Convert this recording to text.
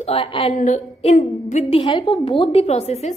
And in with the help of both the processes,